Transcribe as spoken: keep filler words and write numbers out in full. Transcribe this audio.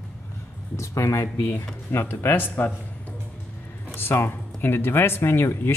Display might be not the best, but so in the device menu you